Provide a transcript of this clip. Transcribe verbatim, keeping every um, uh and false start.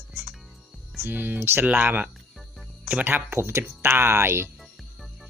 อืม slime อ่ะ จะมาทับผมจนตาย